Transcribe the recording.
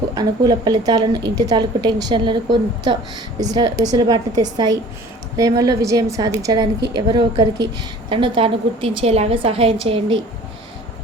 అనుకూల ఫలితాలను, ఇంటి తాలూకు టెన్షన్లను కొంత వెసులుబాటును తెస్తాయి. ప్రేమలో విజయం సాధించడానికి ఎవరో ఒకరికి తనను తాను గుర్తించేలాగా సహాయం చేయండి.